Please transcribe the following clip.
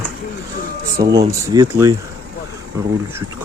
Салон світлий, руль чуть.